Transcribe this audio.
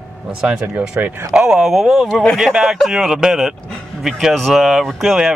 Well, the sign said go straight. Oh, well, we'll get back to you in a minute because we're clearly having